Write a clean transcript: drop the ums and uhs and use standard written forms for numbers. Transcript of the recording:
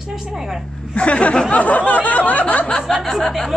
期待してないから。もういいもういい、座って座って。